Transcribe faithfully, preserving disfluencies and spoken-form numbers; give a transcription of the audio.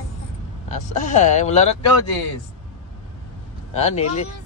असं आहे, लढत का होतीस? हा नेली.